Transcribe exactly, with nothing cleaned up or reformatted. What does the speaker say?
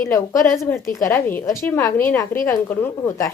लवकरच भरती करावी अशी मागणी नागरिकांकडून होत आहे.